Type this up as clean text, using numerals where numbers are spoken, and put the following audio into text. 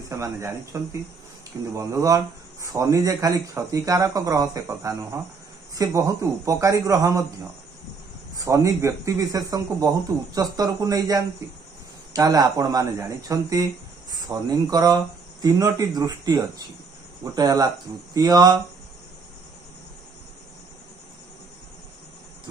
ସେମାନେ ଜାଣିଛନ୍ତି। କିନ୍ତୁ ବନ୍ଧୁଗଣ, ଶନି ଯେ ଖାଲି କ୍ଷତିକାରକ ଗ୍ରହ ସେ କଥା ନୁହଁ, ସେ ବହୁତ ଉପକାରୀ ଗ୍ରହ ମଧ୍ୟ। ଶନି ବ୍ୟକ୍ତି ବିଶେଷଙ୍କୁ ବହୁତ ଉଚ୍ଚ ସ୍ତରକୁ ନେଇଯାଆନ୍ତି। ତାହେଲେ ଆପଣମାନେ ଜାଣିଛନ୍ତି ଶନିଙ୍କର ତିନୋଟି ଦୃଷ୍ଟି ଅଛି। ଗୋଟେ ହେଲା ତୃତୀୟ,